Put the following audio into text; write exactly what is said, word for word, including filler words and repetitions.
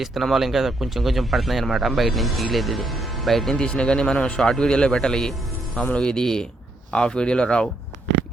తీస్తున్న వాళ్ళు ఇంకా కొంచెం కొంచెం పడుతున్నాయి అనమాట. బయట నుంచి తీయలేదు ఇది. బయట నుంచి తీసినా కానీ మనం షార్ట్ వీడియోలో పెట్టాలి, మామూలుగా ఇది హాఫ్ వీడియోలో రావు.